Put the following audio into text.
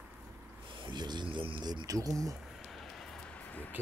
Wir sind an dem Turm.